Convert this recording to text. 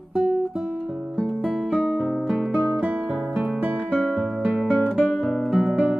(no speech)